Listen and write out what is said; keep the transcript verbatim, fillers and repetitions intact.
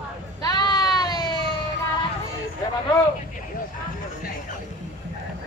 Dale, ¿Qué pasó?